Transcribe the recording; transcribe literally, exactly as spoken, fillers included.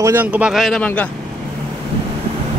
Ako niyang kumakain ng mangga.